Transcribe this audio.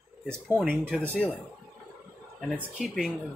is pointing to the ceiling, and it's keeping